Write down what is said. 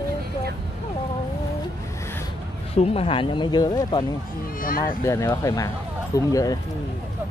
ซุ้มอาหารยังไม่เยอะเลยตอนนี้ประมาณเดือนไหนว่าค่อยมา ซุ้มเยอะเลย